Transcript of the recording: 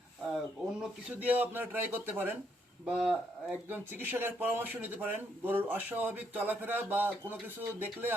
অন্য কিছু দিয়েও আপনারা ট্রাই করতে পারেন বা একজন চিকিৎসকের পরামর্শ নিতে পারেন। গরুর অস্বাভাবিক চলাফেরা বা কোনো কিছু দেখলে।